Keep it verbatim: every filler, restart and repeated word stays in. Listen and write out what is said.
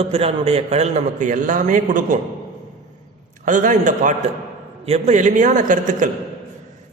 பிரானுடைய கழல் நமக்கு எல்லாமே கொடுக்கும். அதுதான் இந்த பாட்டு. ரொம்ப எளிமையான கருத்துக்கள்.